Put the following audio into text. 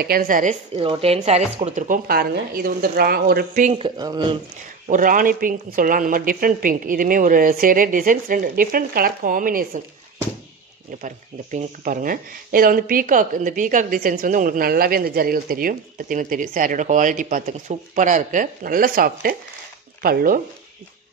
Second saris. இது ஒரு 10 சாரீஸ் கொடுத்துருக்கோம் பாருங்கள். இது வந்து ஒரு பிங்க், ஒரு ராணி பிங்க்னு சொல்லலாம். அந்த மாதிரி டிஃப்ரெண்ட் பிங்க். இதுவுமே ஒரு ஷேடட் டிசைன்ஸ், ரெண்டு different colour combination. இங்கே பாருங்கள், இந்த பிங்க் பாருங்கள். இதில் வந்து பீகாக், இந்த பீகாக் டிசைன்ஸ் வந்து உங்களுக்கு நல்லாவே அந்த ஜரியில் தெரியும். பார்த்தீங்கன்னா தெரியும். சாரியோட குவாலிட்டி பார்த்துங்க, சூப்பராக இருக்குது. நல்ல சாஃப்ட்டு பல்லு.